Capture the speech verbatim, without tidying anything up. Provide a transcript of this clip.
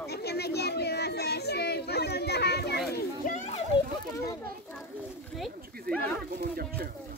Nekem meg Gergő az első, Botond a harmadik. Csak izé, mondjam.